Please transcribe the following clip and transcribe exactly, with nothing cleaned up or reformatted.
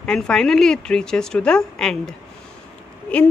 And finally it reaches to the end. In